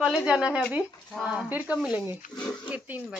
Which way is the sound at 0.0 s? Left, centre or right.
Centre.